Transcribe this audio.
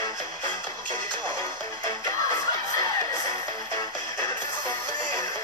Who can you call? Ghostbusters! Invisible Man.